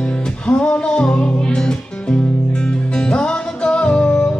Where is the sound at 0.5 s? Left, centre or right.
Left.